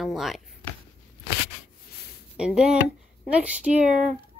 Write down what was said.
Life. And then next year,